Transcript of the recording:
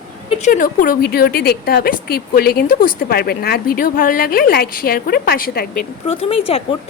এর জন্য পুরো ভিডিওটি দেখতে হবে, স্কিপ করলে কিন্তু বুঝতে পারবেন না। আর ভিডিও ভালো লাগলে লাইক শেয়ার করে পাশে থাকবেন। প্রথমেই যা করতে